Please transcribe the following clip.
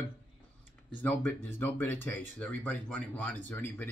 There's no bitter taste. Everybody's wondering, Ron, is there any bitter